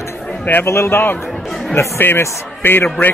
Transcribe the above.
They have a little dog. The famous Beta Brick.